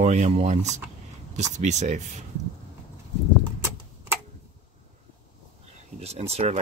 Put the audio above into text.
OEM ones, just to be safe. You just insert it.